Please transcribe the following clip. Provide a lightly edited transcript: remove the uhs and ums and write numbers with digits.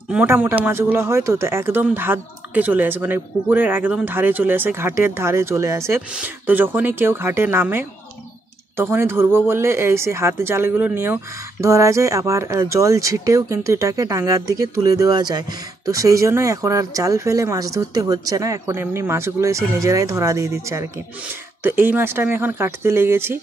মোটা মোটা মাছগুলো হয় তো তো একদম ধারকে চলে আসে, মানে পুকুরের একদম ধারে চলে আসে, ঘাটের ধারে চলে আসে। তো যখনই কেউ ঘাটে নামে তখনই ধরবো বললে এই সে হাত জালগুলো নিয়েও ধরা যায়, আবার জল ছিটেও কিন্তু এটাকে ডাঙার দিকে তুলে দেওয়া যায়। তো সেই জন্যই এখন আর জাল ফেলে মাছ ধরতে হচ্ছে না, এখন এমনি মাছগুলো এসে নিজেরাই ধরা দিয়ে দিচ্ছে আর কি। তো এই মাছটা আমি এখন কাটতে লেগেছি।